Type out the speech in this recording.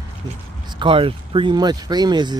This car is pretty much famous.